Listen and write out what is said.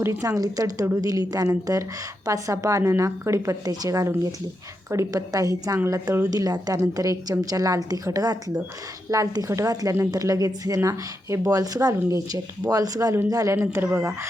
मोहरी चांगली तडतडू दिली. त्यानंतर 5-6 पानं ना कढीपत्त्याचे घालून घेतले. कढीपत्ताही चांगला तळू दिला. त्यानंतर 1 चमचा लाल तिखट घातलं. लाल तिखट घातल्यानंतर लगेच हे ना हे बॉल्स घालून घ्यायचे आहेत. बॉल्स घालून झाल्यानंतर बघा.